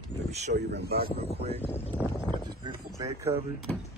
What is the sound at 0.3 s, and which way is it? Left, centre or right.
Speech, right.